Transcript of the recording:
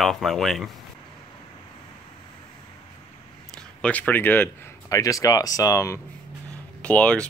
Off my wing. Looks pretty good. I just got some plugs.